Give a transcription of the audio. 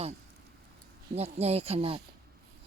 ยักษ์ใหญ่ขนาด